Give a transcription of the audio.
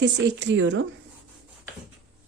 Ekliyorum.